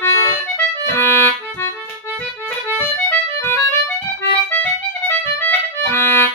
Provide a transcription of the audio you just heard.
(no speech)